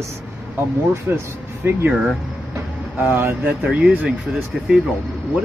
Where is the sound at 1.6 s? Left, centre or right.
Right.